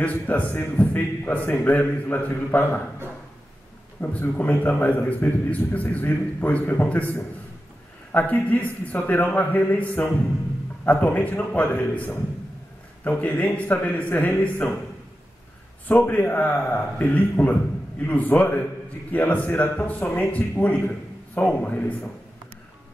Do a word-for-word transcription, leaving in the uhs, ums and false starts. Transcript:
Que está sendo feito com a Assembleia Legislativa do Paraná. Não preciso comentar mais a respeito disso, porque vocês viram depois o que aconteceu. Aqui diz que só terá uma reeleição. Atualmente não pode a reeleição. Então, querendo estabelecer a reeleição. Sobre a película ilusória de que ela será tão somente única, só uma reeleição.